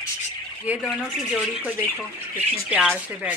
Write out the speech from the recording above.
ये दोनों की जोड़ी को देखो कितने प्यार से बैठ।